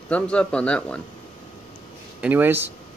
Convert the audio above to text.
Thumbs up on that one. Anyways,